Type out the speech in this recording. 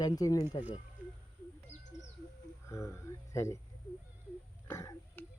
ಅಂಚೆ ನಿಂತದೆ. ಹಾಂ, ಸರಿ.